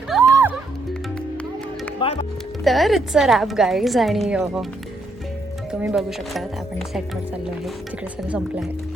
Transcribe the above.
तर it's a wrap guys आणि तुम्ही बघू शकतात, आपण सेटवर चाललो आहे. तिकडे सगळं संपलं आहे.